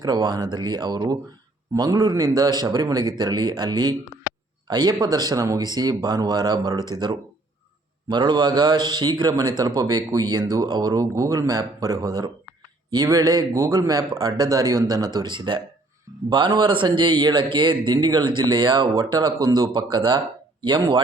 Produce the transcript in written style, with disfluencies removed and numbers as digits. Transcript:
ವಾಹನದಲ್ಲಿ ಅವರು ಮಂಗಳೂರಿನಿಂದ ಶಬರಿಮಲೆಗೆ ತೆರಳಿ ಅಲ್ಲಿ ಅಯ್ಯಪ್ಪ ದರ್ಶನ ಮುಗಿಸಿ ಭಾನುವಾರ ಮರಳುತ್ತಿದ್ದರು. ಮರಳುವಾಗ ಶೀಘ್ರ ಮನೆ ತಲುಪಬೇಕು ಎಂದು ಅವರು ಗೂಗಲ್ ಮ್ಯಾಪ್ ಮೊರೆ ಹೋದರು. ಈ ವೇಳೆ ಗೂಗಲ್ ಮ್ಯಾಪ್ ಅಡ್ಡದಾರಿಯೊಂದನ್ನು ತೋರಿಸಿದೆ. ಭಾನುವಾರ ಸಂಜೆ 7ಕ್ಕೆ ದಿಂಡಿಗಲ್ ಜಿಲ್ಲೆಯ ವಟ್ಟಲಕುಂದು ಪಕ್ಕದ ಎಂ.